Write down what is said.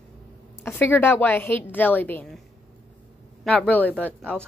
I figured out why I hate Jellybean. Not really, but I'll